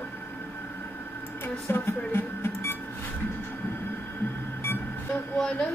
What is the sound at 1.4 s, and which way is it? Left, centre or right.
Speech, left.